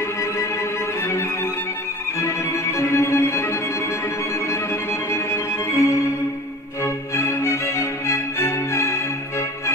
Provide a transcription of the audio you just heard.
(no speech)